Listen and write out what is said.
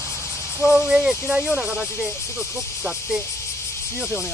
ここは上へしないような形で、ちょっとスコップ使って、引き寄せお願い。